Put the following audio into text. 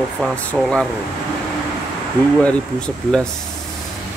Innova Solar 2011.